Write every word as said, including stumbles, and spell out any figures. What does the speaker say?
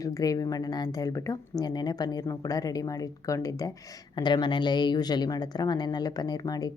Gravy ಮಾಡೋಣ ಅಂತ ಹೇಳ್ಬಿಟ್ಟು ನೆನ್ನೆನೇ ಪನ್ನೀರನ್ನು ಕೂಡ ರೆಡಿ ಮಾಡಿ ಇಟ್ಕೊಂಡಿದ್ದೆ. ಅಂದರೆ ಮನೇಲೇ ಯೂಶ್ವಲಿ ಮಾಡೋ ಥರ ಮನೆಯಲ್ಲೇ ಪನ್ನೀರ್ ಮಾಡಿ.